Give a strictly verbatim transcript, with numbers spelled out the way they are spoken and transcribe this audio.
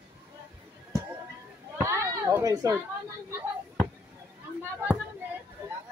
Okay, sir. Ang baba ng net.